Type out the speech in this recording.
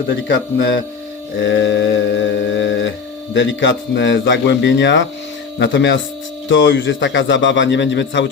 Delikatne zagłębienia. Natomiast to już jest taka zabawa, nie będziemy cały